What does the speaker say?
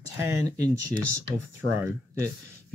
10 inches of throw. If